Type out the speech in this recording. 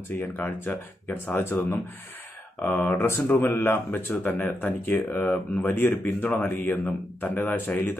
ചെയ്യാൻ കാഴ്ചവെക്കാൻ സാധിച്ചതെന്നും ഡ്രസ്സിംഗ് റൂമിലെല്ലാം വെച്ച് തന്നെ തനിക്ക് വലിയൊരു പിന്തുണ നൽകിയെന്നും തന്റെതായ ശൈലി.